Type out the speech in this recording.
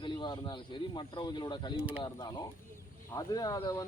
கழிவாக இருந்தாலும் சரி, மற்றவர்களோட கழிவுகளாக இருந்தாலும் அதை.